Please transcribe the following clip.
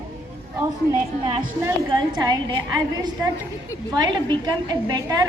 Of National Girl Child Day, I wish that world become a better.